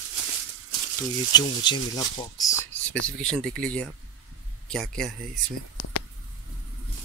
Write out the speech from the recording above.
तो ये जो मुझे मिला बॉक्स, स्पेसिफिकेशन देख लीजिए आप क्या क्या है इसमें।